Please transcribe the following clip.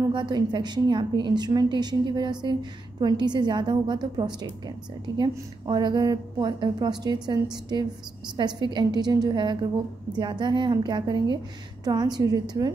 होगा तो इन्फेक्शन या फिर इंस्ट्रूमेंटेशन की वजह से, 20 से ज़्यादा होगा तो प्रोस्टेट कैंसर, ठीक है। और अगर prostate sensitive specific antigen जो है अगर वो ज़्यादा है, हम क्या करेंगे, ट्रांस यूरेथ्रल।